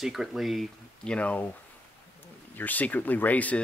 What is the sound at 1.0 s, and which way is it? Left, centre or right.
Speech, centre.